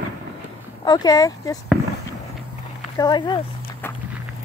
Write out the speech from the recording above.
Okay, just go like this.